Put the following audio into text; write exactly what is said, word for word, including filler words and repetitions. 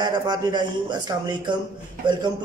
Rahim. Assalamu alaikum. Welcome.